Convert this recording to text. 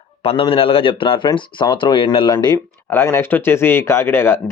19 నెలలుగా చెప్తున్నారు ఫ్రెండ్స్. సంవత్సరం 7 నెలలు అండి. అలాగే నెక్స్ట్ వచ్చేసి కాకిడేగ.